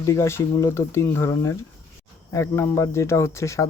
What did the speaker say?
কাশি মূলত তিন ধরনের। এক নাম্বার যেটা হচ্ছে সাদা।